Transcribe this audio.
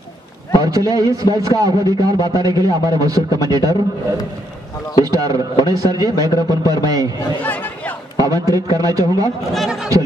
और चलिए इस मैच का अधिकार बताने के लिए हमारे मशहूर commentator mister Ganesh sir ji microphone पर मैं आमंत्रित करना चाहूंगा।